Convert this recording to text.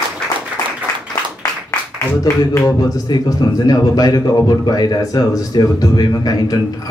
अब तपाईँको अब जस्तै कस्तो हुन्छ नि, अब बाहिरको अबोर्डको आइरहेछ, अब जस्तै अब दुबईमा कहाँ इन्टर्न।